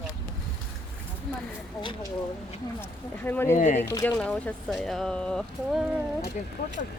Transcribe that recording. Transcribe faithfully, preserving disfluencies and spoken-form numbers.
할머님들이 구경 나오셨어요. 우와. 아주 꽃도.